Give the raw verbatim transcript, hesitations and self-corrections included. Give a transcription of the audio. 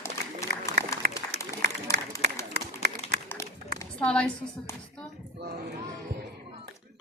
Слава Ісусу Христу!